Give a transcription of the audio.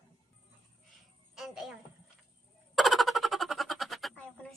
And ayun. Ayaw ko na.